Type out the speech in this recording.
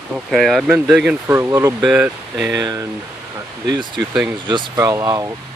Okay, I've been digging for a little bit and these two things just fell out.